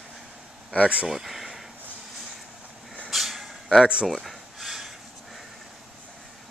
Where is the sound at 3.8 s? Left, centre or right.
Centre.